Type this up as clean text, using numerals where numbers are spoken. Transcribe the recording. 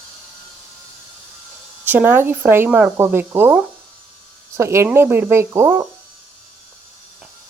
ಚೆನ್ನಾಗಿ ಫ್ರೈ ಮಾಡ್ಕೋಬೇಕು. ಸೊ ಎಣ್ಣೆ ಬಿಡಬೇಕು.